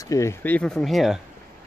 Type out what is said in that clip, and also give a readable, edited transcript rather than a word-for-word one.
But even from here,